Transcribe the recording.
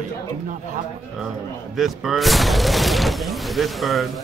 Do not have one. This bird. This bird.